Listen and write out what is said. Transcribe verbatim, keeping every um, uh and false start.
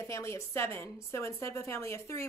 A family of seven. So instead of a family of three,